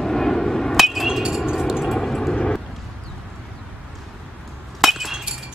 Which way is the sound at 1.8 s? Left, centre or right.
Centre.